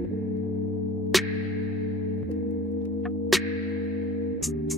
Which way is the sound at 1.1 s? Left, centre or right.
Centre.